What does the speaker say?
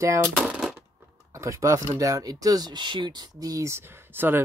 down, I push both of them down, it does shoot these sort of